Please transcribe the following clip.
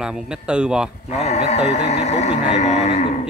Là 1m4 bò, nó 1m4 tới 1m42 bò đó.